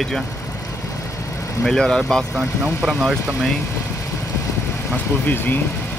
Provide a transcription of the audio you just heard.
Melhoraram bastante, não para nós também, mas pro vizinho.